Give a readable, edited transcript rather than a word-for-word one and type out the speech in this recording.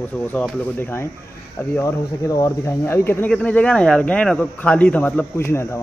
वो सब आप लोग को दिखाएं। अभी और हो सके तो और दिखाएंगे। अभी कितने कितने जगह ना यार गए ना तो खाली था, मतलब कुछ नहीं था।